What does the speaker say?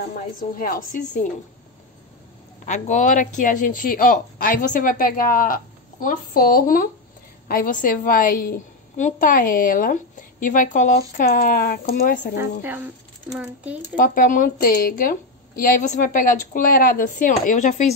Mais um realcezinho. Agora que a gente, ó, aí você vai pegar uma forma, aí você vai untar ela e vai colocar, como é, Serena? Papel manteiga. Papel manteiga. E aí você vai pegar de colherada assim, ó. Eu já fiz.